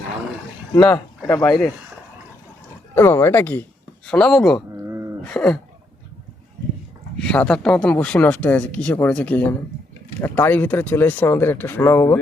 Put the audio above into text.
না, এটা বাইরে। এ বাবা, এটা কি শোনাবো গো? 7-8টা মতন বসি নষ্ট হয়ে গেছে, কিসে পড়েছে কে জানে। আর তারই ভিতরে চলে এসেছে আমাদের একটা সোনাবো গো।